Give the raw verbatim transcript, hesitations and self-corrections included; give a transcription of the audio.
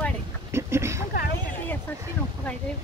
पण काळोख आहे. नको काहीतरी.